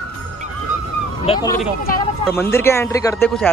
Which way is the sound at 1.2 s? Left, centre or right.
Centre.